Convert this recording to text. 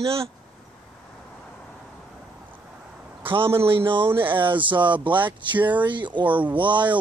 Commonly known as black cherry or wild.